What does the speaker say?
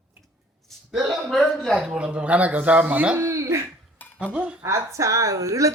இதெல்லாம் வேண்டியாச்சு போல இப்ப கணக்கு சாமான. அப்போ.